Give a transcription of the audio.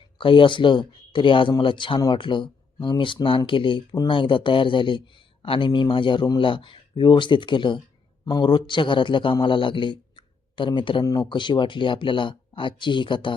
काही असलं तरी आज मला छान वाटलं. मग मी स्नान केले, पुन्हा एकदा तयार झाले आणि मी माझ्या रूमला व्यवस्थित केलं. मग रोजच्या घरातल्या कामाला लागले. तर मित्रांनो, कशी वाटली आपल्याला आजची ही कथा?